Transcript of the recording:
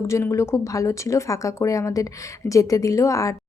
লোকজনগুলো খুব ভালো ছিল, ফাঁকা করে আমাদের যেতে দিল। আর।